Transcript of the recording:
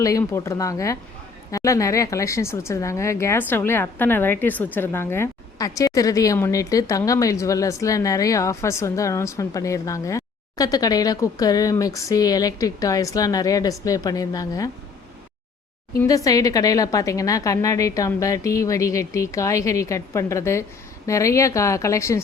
போட்டிருந்தாங்க. நல்லா நிறைய கலெக்ஷன்ஸ் வச்சுருந்தாங்க. கேஸ் ஸ்டவ்லேயே அத்தனை வெரைட்டிஸ் வச்சுருந்தாங்க. அட்சய திருதியை முன்னிட்டு தங்கமயில் ஜுவல்லர்ஸில் நிறைய ஆஃபர்ஸ் வந்து அனௌன்ஸ்மெண்ட் பண்ணியிருந்தாங்க. பக்கத்து கடையில் cooker, mixie, electric டாய்ஸ்லாம் நிறையா டிஸ்பிளே பண்ணியிருந்தாங்க. இந்த சைடு கடையில் பார்த்தீங்கன்னா கண்ணாடி டம்ளர், டீ வடிகட்டி, காய்கறி கட் பண்ணுறது, நிறைய கலெக்ஷன்ஸ்.